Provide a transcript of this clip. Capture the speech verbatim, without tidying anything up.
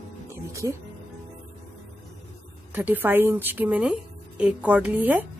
ये देखिए, पैंतीस इंच की मैंने एक कॉर्ड ली है।